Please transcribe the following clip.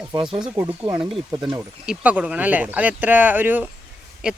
Phosphorus കൊടുക്കുവാണെങ്കിൽ ഇപ്പം തന്നെ കൊടുക്കണം. ഇപ്പം കൊടുക്കണം അല്ലേ? അത് എത്ര ഒരു